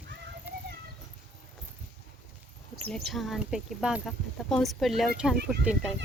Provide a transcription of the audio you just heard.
कुठल्या छानपैकी बागा. आता पाऊस पडल्यावर छान फुटतील, कारण.